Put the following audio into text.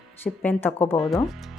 ಸಿಪ್ಪೆನ ತಗೋಬೋದು.